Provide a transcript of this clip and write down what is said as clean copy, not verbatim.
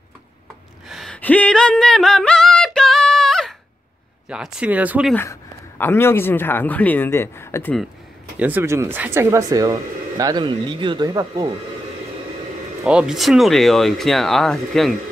이런 내 맘 알까? 아침이라 소리가 압력이 지금 잘 안 걸리는데 하여튼 연습을 좀 살짝 해봤어요. 나름 리뷰도 해봤고 미친 노래예요. 그냥.